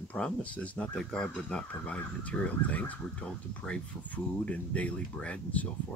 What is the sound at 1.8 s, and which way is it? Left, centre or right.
Speech, left.